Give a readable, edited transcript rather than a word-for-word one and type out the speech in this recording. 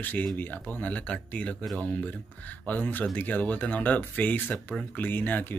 Shave ചെയ്യുക. അപ്പോൾ നല്ല കട്ടിയിലൊക്കെ രോമം വരും. അപ്പോൾ അതൊന്ന് ശ്രദ്ധിക്കുക. അതുപോലെ തന്നെ നമ്മുടെ ഫേസ് എപ്പോഴും ക്ലീനാക്കി.